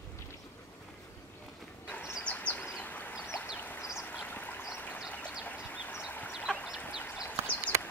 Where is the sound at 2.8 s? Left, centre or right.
Left.